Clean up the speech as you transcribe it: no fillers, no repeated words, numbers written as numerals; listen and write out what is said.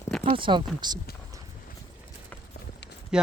Al salkım kızım.